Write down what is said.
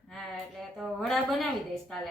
હા, એટલે તો વડા બનાવી દઈશ કાલે.